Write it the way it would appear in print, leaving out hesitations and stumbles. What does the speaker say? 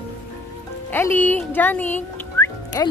Ellie, Johnny.